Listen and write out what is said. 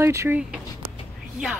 Tree. Yeah.